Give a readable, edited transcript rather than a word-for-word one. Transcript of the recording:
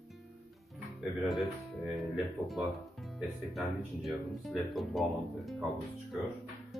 Ve bir adet laptopla desteklendiği için cihazımız laptop bağlantı kablosu çıkıyor.